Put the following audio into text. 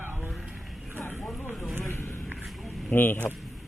นี่ครับ